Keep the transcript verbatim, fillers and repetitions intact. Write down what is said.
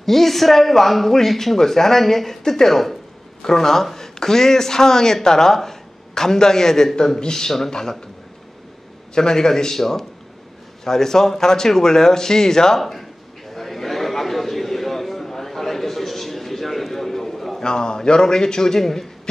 이스라엘 왕국을 일으키는 거였어요. 하나님의 뜻대로. 그러나 그의 상황에 따라 감당해야 됐던 미션은 달랐던 거예요. 제 말 이해가 되시죠? 자, 그래서 다 같이 읽어볼래요? 시작. 아, 여러분에게 주어진.